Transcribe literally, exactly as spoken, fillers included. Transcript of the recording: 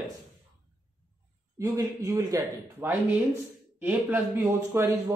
You will you will get it. Y means a plus b whole square is what?